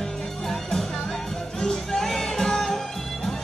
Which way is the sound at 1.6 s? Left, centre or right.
Centre.